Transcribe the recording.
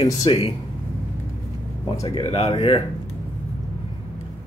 Can see, once I get it out of here.